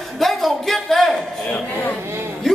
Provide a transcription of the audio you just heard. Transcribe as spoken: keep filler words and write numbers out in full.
They gonna get theirs. Yeah. You